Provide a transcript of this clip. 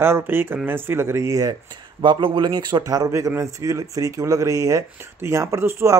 रुपये की कन्वेंस फ़ी लग रही है। अब आप लोग बोलेंगे 118 रुपये कन्वेंस फ़ी फ्री क्यों लग रही है? तो यहाँ पर दोस्तों।